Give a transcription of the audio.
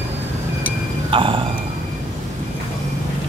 아.